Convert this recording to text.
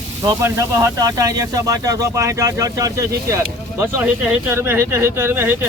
54, 56, 7, 8, 100, 162, 5, 8, 6, 4, 70, 270, 70 રૂપિયા, 70 70 રૂપિયા, 70.